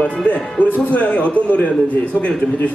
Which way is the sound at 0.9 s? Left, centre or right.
Left.